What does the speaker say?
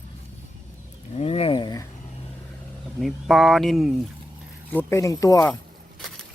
นี่ แบบนี้ปลานิล หลุดไปหนึ่งตัว